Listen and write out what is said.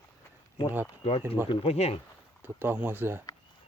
เห็นบ่ครับ จอย เห็นบ่ จนพอแห้ง ตัวต่อหัวเสือ